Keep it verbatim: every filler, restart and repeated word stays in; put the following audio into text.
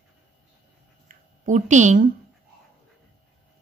Putting.